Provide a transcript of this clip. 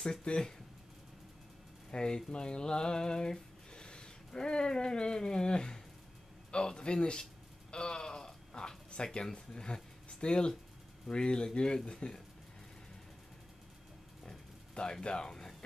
City. Hate my life. Oh, the finish. Oh, second. Still really good. And dive down.